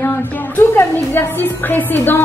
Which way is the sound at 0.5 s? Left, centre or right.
Left.